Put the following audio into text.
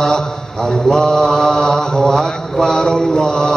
الله أكبر الله.